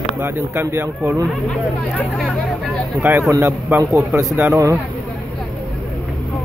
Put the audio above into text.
Baadiŋ Kambiyankoolu, n ka a je ko n na bankoo peresidaŋo.